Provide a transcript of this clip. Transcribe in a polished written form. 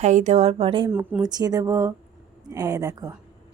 খাইয়ে দেওয়ার পরে মুখ মুছিয়ে দেবো। এই দেখো।